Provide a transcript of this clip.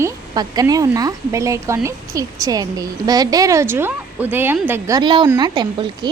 పక్కనే ఉన్న బెల్ ఐకాన్ని క్లిక్ చేయండి. బర్త్డే రోజు ఉదయం దగ్గరలో ఉన్న టెంపుల్కి.